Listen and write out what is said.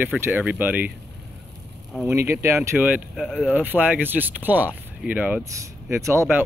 Different to everybody. When you get down to it, a flag is just cloth. You know, it's all about